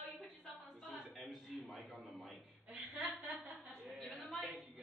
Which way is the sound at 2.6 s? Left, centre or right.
Right.